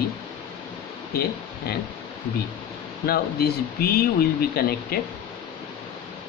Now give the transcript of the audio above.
A and B. Now this B will be connected.